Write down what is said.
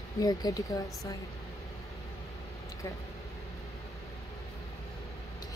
We are good to go outside. Good.